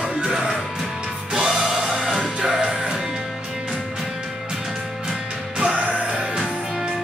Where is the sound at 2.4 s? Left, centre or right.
Centre.